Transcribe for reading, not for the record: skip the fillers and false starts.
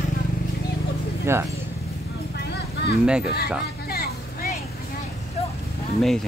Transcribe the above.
Yeah. Mega shop. Amazing.